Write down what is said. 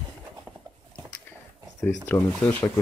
Z tej strony też jakoś.